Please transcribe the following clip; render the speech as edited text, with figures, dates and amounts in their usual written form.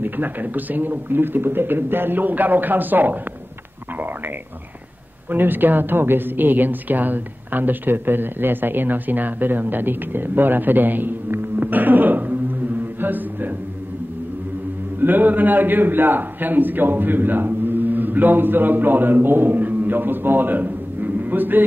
Vi knackade på sängen och lyfte på täcket. Där låg han och han sa: Morning. Och nu ska Tages egen skald Anders Töpel läsa en av sina berömda dikter, bara för dig. Hösten. Löven är gula, hemska och fula. Blomster och blader, åh, jag får spader. På.